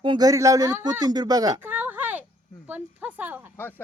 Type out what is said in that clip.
आपण घरी लावलेली कोथिंबीर बघा. खाव हाय पण फसाव हाय.